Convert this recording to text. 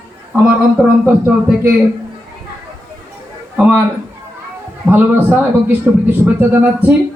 আমার অন্তর অন্তঃস্থল থেকে আমার ভালোবাসা এবং কৃষ্ণপ্রীতি শুভেচ্ছা জানাচ্ছি।